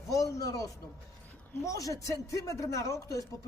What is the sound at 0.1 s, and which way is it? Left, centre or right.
A man's voice, left.